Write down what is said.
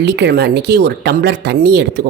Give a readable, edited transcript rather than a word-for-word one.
வெள்ளிக்கிழமை அன்றைக்கி ஒரு டம்ளர் தண்ணி எடுத்துக்கோ.